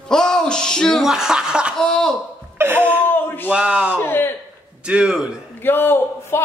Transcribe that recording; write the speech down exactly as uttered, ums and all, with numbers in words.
Oh, shoot! Wow. Oh! Oh, wow. Shit. Dude. Yo, fuck.